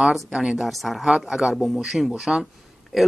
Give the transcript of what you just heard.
Марз, яъне дар сарҳад, агар бо мошин бошанд.